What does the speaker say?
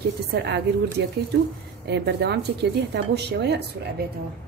کێتە سەر ئاگر وردیەکەیت و بەردەوام تێکێدی هەتا بۆ شێوەیە سوور ئەبێتەوە.